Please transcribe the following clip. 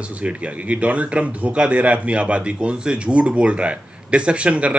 Associate किया गया कि डोनाल्ड ट्रंप धोखा दे रहा है अपनी आबादी को, उनसे झूठ बोल रहा है, डिसेप्शन कर रहा।